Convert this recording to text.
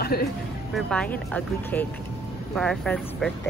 We're buying an ugly cake for our friend's birthday.